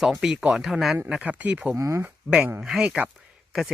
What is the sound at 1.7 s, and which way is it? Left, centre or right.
Speech, right.